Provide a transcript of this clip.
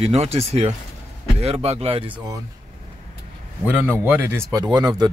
You notice here, the airbag light is on. We don't know what it is, but one of the